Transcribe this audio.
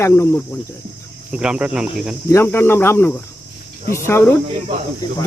1 নম্বর পঞ্চায়েত। গ্রামটার নাম কি এখানে? গ্রামটার নাম রামনগর, পিসাব রোড।